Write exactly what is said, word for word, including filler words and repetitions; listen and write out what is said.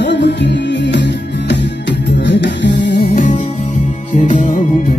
की पुकारता चला हूँ मैं।